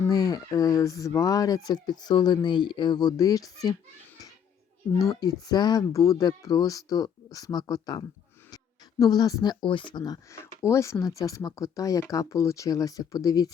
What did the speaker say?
Вони зваряться в підсоленій водичці. Ну і це буде просто смакота. Ну, власне, ось вона. Ось вона, ця смакота, яка получилася. Подивіться.